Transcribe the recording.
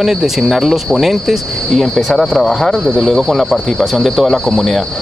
Designar los ponentes y empezar a trabajar, desde luego con la participación de toda la comunidad.